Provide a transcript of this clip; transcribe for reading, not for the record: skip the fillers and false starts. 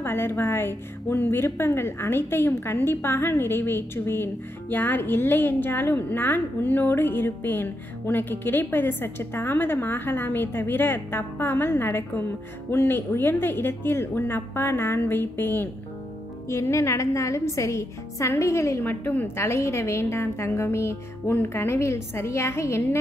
வளர்வாய். உன் விருப்பங்கள் அனைத்தையும் கண்டிப்பாக நிறைவேற்றுவேன். யார் இல்லை என்றாலும் நான் உன்னோடு இருப்பேன். உனக்கு கிடைப்பது சற்று தாமதமாகலாமே தவிர தப்பாமல் நடக்கும். உன்னை உயர்ந்த இடத்தில் உன் அப்பா நான் வைப்பேன். என்ன நடந்தாலும் சரி, சண்டைகளில் மட்டும் தலையிட வேண்டாம் தங்கமே. உன் கனவில் சரியாக என்ன